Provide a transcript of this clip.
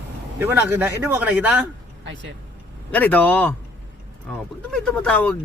Hindi mo nakita, hindi mo ako nakita? Ay, sir. Ganito. Oh, pag may tumatawag.